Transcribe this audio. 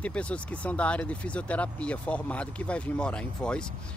Tem pessoas que são da área de fisioterapia formada que vai vir morar em Voz.